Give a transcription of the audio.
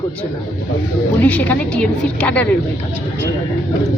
করছে না, পুলিশ এখানে টিএমসির ক্যাডারের হয়ে কাজ করছে।